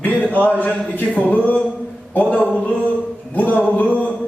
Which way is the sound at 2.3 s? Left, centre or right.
Left.